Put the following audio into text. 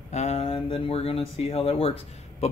And then we're gonna see how that works. But